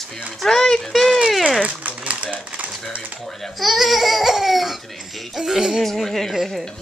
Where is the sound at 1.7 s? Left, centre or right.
Right.